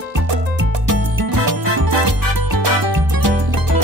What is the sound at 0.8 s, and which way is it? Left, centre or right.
Music, right.